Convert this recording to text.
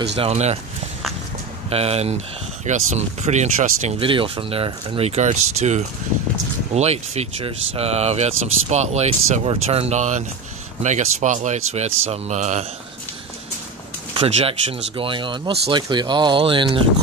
Is down there, and I got some pretty interesting video from there in regards to light features. We had some spotlights that were turned on, mega spotlights. We had some projections going on, most likely all in